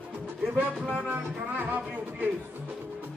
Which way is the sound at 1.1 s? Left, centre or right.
Right.